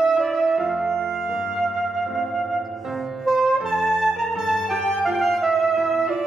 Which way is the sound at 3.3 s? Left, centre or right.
Centre.